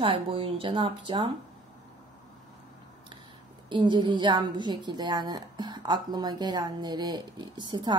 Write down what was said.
Ay boyunca ne yapacağım? İnceleyeceğim bu şekilde, yani aklıma gelenleri.